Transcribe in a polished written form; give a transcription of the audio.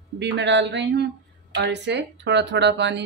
भी मैं डाल रही हूँ और इसे थोड़ा थोड़ा पानी।